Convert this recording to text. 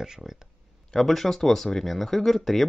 А большинство современных игр требует.